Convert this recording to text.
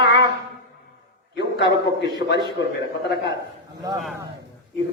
কেউ কারো পক্ষে সুপারিশ করবে না। কথাটা কার?